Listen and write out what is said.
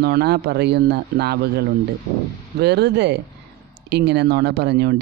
നുണ പറയുന്ന നാവുകളുണ്ട്. വെറുതെ ഇങ്ങനെ നുണ പറഞ്ഞുകൊണ്ട്.